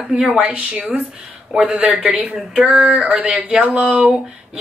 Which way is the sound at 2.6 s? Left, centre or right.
Right.